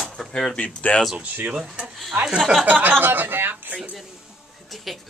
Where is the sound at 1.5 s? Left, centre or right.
Centre.